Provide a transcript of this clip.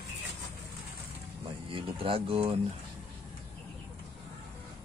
May yellow dragon.